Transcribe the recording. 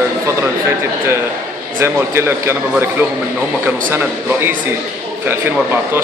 الفترة اللي فاتت زي ما قلت لك أنا ببارك لهم ان هم كانوا سند رئيسي في 2014.